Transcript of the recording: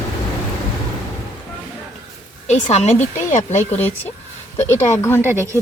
এই সামনের দিকটাই অ্যাপ্লাই করেছি। তো এটা 1 ঘন্টা রেখে।